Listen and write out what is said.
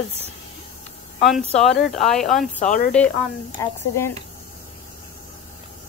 It's unsoldered. I unsoldered it on accident.